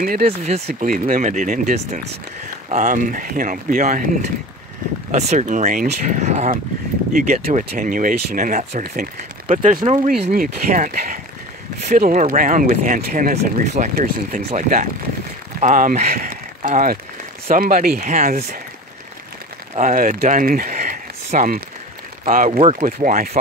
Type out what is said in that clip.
It is physically limited in distance. You know, beyond a certain range, you get to attenuation and that sort of thing. But there's no reason you can't fiddle around with antennas and reflectors and things like that. Somebody has done some work with Wi-Fi.